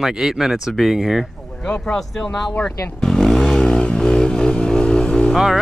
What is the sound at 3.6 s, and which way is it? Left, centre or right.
Vehicle, centre.